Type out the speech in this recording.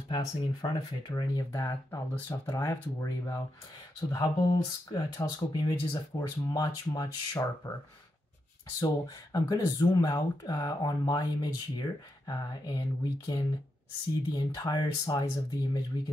Passing in front of it or any of that, all the stuff that I have to worry about. So the Hubble telescope image is of course much, much sharper. So I'm going to zoom out on my image here, and we can see the entire size of the image. We can